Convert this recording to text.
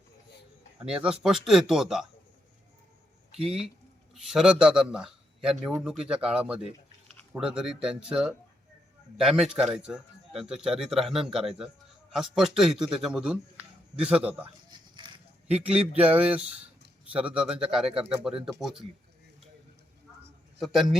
आणि याचा स्पष्ट हेतू होता की शरददादांना या निवडणुकीच्या काळामध्ये कुठंतरी त्यांचं डॅमेज करायचं, त्यांचं चारित्र्य हनन करायचं, हा स्पष्ट हेतू त्याच्यामधून दिसत होता. ही क्लिप ज्यावेळेस शरददादांच्या कार्यकर्त्यांपर्यंत पोहोचली तर त्यांनी